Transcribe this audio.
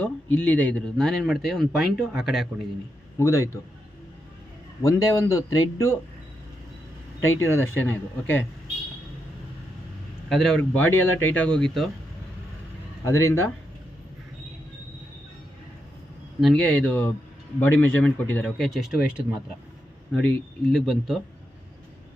ಇಲ್ಲಿದೆ ಇದ್ರದ್ದು. ನಾನೇನು ಮಾಡ್ತೀನಿ, ಒಂದು ಪಾಯಿಂಟು ಆ ಕಡೆ ಹಾಕ್ಕೊಂಡಿದ್ದೀನಿ, ಮುಗಿದೋಯ್ತು. ಒಂದೇ ಒಂದು ಥ್ರೆಡ್ಡು ಟೈಟ್ ಇರೋದು ಅಷ್ಟೇ ಇದು. ಓಕೆ, ಆದರೆ ಅವ್ರಿಗೆ ಬಾಡಿ ಎಲ್ಲ ಟೈಟಾಗಿ ಹೋಗಿತ್ತು, ಅದರಿಂದ ನನಗೆ ಇದು ಬಾಡಿ ಮೆಜರ್ಮೆಂಟ್ ಕೊಟ್ಟಿದ್ದಾರೆ. ಓಕೆ, ಚೆಸ್ಟು ವೇಸ್ಟದ್ದು ಮಾತ್ರ ನೋಡಿ ಇಲ್ಲಿಗೆ ಬಂತು.